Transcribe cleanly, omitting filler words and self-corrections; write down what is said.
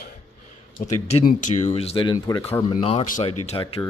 What they didn't do is they didn't put a carbon monoxide detector.